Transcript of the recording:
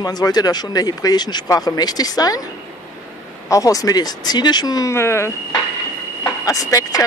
Man sollte da schon der hebräischen Sprache mächtig sein, auch aus medizinischem Aspekt.